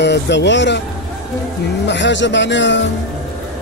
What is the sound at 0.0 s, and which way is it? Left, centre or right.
Speech, left.